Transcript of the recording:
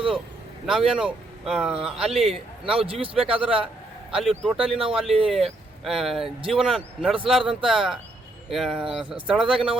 ನಾವೇನು ಅಲ್ಲಿ ನಾವು ಜೀವಿಸ್ಬೇಕಾದ್ರೆ ಅಲ್ಲಿ ಟೋಟಲಿ ನಾವು ಅಲ್ಲಿ ಜೀವನ ನಡೆಸಲಾರ್ದಂಥ ಸ್ಥಳದಾಗ ನಾವು.